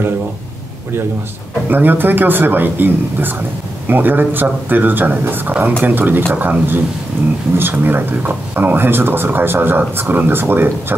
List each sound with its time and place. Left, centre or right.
1.7 s speech: right